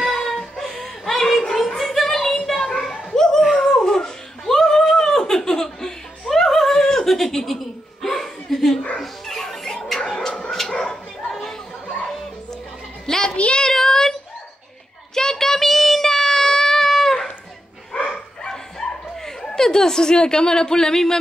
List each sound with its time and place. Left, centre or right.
0.0 s music: centre
0.7 s a sound: centre
9.0 s dog: centre
13.0 s a sound: centre
13.4 s child singing: left
13.7 s child singing: centre
15.1 s child singing: centre
19.2 s chuckle: centre